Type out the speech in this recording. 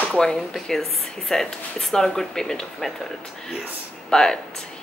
Coin because he said it's not a good payment of method. Yes. But